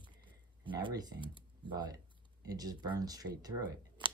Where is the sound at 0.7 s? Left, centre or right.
Centre.